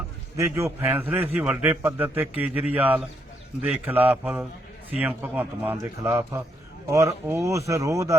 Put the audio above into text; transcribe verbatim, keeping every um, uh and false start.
دے جو فیصلے سی وڈے پدھر تے کیجریوال دے خلاف، سی ایم بھگونت مان دے خلاف، اور اس روہ دا۔